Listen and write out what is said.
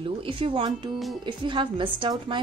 If you have missed out my